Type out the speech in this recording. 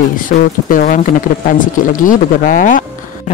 So kita orang kena ke depan sikit lagi bergerak.